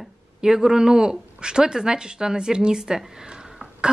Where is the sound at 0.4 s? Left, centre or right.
Centre.